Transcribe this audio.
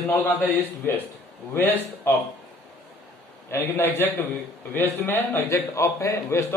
North बनाता है east west, west up, यानी कि ना एग्जैक्ट वेस्ट में है ना एग्जैक्ट अप है, वेस्ट।